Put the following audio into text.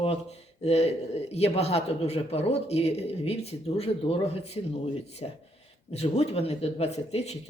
От, є багато дуже пород, і вівці дуже дорого цінуються. Живуть вони до 24.